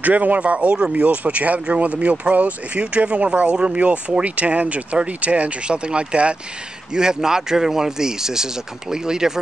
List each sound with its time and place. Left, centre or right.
0.0 s speech: right; by 9.4 s centre